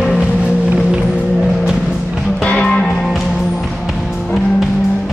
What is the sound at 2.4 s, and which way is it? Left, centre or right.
Music, centre.